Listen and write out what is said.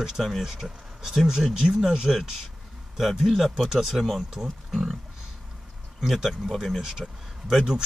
Coś tam jeszcze. Z tym, że dziwna rzecz, ta willa podczas remontu, nie tak powiem jeszcze, według